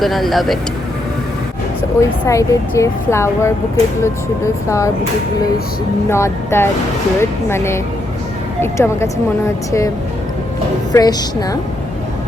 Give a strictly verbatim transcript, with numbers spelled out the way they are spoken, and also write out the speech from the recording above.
Gonna love it. So ওই সাইডের যে ফ্লাওয়ার বুকেগুলো ছিল, ওই flower বুকেগুলো is not that good. মানে একটু আমার কাছে মনে হচ্ছে ফ্রেশ না।